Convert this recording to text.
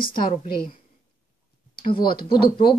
100 рублей. Вот, буду пробовать.